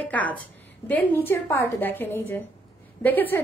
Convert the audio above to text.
কাজ। দেন নিচের পার্ট দেখেন, এই যে দেখেছেন?